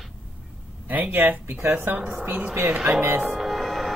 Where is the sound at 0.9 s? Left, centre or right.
Right.